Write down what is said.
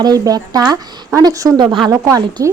আর এই ব্যাগটা অনেক সুন্দর, ভালো কোয়ালিটি।